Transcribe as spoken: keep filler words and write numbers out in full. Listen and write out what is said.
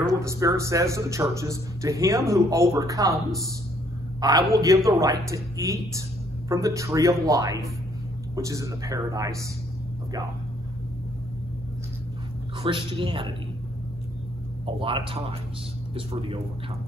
What the Spirit says to the churches. To him who overcomes, I will give the right to eat from the tree of life, which is in the paradise of God. Christianity, a lot of times, is for the overcomer.